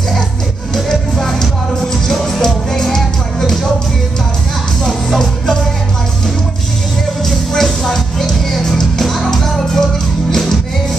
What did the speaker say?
Fantastic. But everybody thought it was jokes though. They act like the joke is I got flow. So don't act like you ain't sitting there with your friends like it can't be. I don't got a brother, you weak, man.